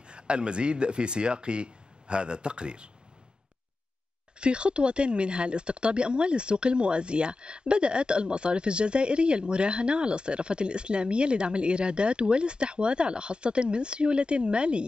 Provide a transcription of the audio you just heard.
المزيد في سياق هذا التقرير. في خطوة منها لاستقطاب أموال السوق الموازية، بدأت المصارف الجزائرية المراهنة على الصيرفة الإسلامية لدعم الإيرادات والاستحواذ على حصة من سيولة مالية.